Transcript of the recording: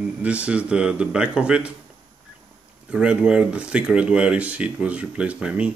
This is the back of it. The red wire, the thick red wire, you see it was replaced by me.